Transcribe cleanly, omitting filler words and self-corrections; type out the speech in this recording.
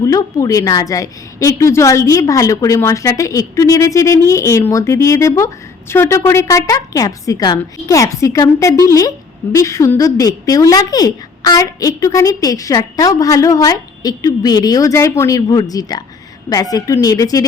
পুড়ে না যায়। একটু জল দিয়ে ভালো করে মশলাটা একটু নেড়ে চেড়ে নিয়ে এর মধ্যে দিয়ে দেব ছোট করে কাটা ক্যাপসিকাম। ক্যাপসিকামটা দিলে বেশ সুন্দর দেখতেও লাগে আর একটুখানি টেক্সচারটাও ভালো হয়, একটু বেড়েও যায় পনির ভুর্জিটা। ব্যাস একটু নেড়ে চেড়ে।